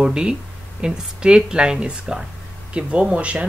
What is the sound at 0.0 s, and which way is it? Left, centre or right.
Speech, centre.